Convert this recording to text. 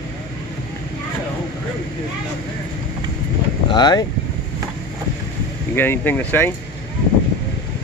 All right. You got anything to say?